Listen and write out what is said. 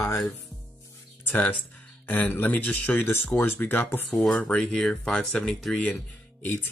Test. And let me just show you the scores we got before right here, 573 and 18.